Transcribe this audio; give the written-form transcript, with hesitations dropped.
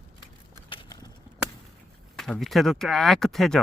자, 밑에도 깨끗해져.